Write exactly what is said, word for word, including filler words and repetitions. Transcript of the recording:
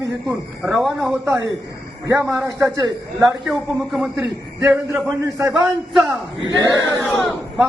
इथून रवाना होत आहे. या महाराष्ट्राचे लाडके उपमुख्यमंत्री देवेंद्र फडणवीस साहेबांचा.